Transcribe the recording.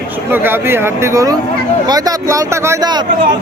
শুকনো গাভি, হাড্ডি গরু। কয় দাঁত লালটা? কয় দাঁত?